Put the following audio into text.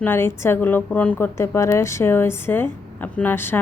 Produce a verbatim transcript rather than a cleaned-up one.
আপনার ইচ্ছাগুলো পূরণ করতে পারে, সে হয়েছে আপনার স্বামী।